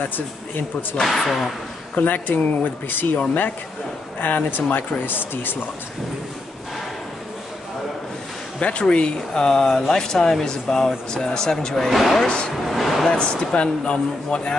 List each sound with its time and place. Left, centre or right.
1.0 s speech: centre
2.0 s speech: left
4.2 s speech: left
8.5 s speech: left; by 12.3 s centre
12.6 s a sound: centre
13.1 s a man's voice: left